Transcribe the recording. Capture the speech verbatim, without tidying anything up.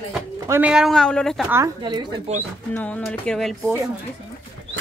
Hoy me llegaron a olor esta. Ah, ¿Ya le viste el pozo? No, no le quiero ver el pozo.